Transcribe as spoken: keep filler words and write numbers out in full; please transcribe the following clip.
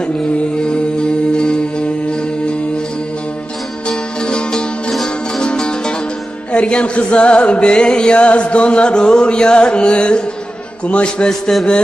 Ergen kıza beyaz donlar uyar mı? Kumaş beste.